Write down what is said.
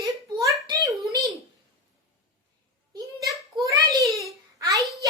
போற்றி உணின். இந்த குறளில் ஐய.